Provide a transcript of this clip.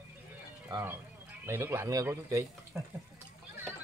Đây nước lạnh nha cô chú chị.